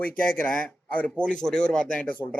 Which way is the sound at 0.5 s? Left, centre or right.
Left.